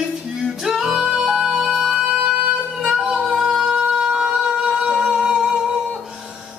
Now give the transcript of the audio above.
If you don't know.